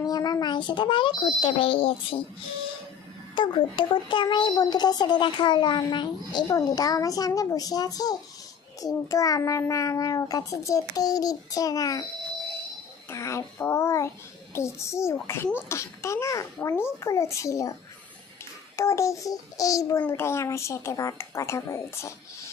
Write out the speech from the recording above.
আমি আমার মায়ের সাথে বাইরে ঘুরতে বেরিয়েছি। তো ঘুরতে ঘুরতে আমার এই বন্ধুটার সাথে দেখা হলো। আমার এই বন্ধুটাও আমার সামনে বসে আছে, কিন্তু আমার মা আমার ওর কাছে যেতেই দিচ্ছে না। তারপর দেখি ওখানে একটা না অনেকগুলো ছিল। তো দেখি এই বন্ধুটাই আমার সাথে কথা বলছে।